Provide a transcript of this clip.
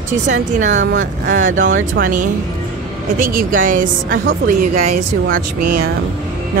2.79, $1.20. I think you guys, hopefully you guys who watch me know.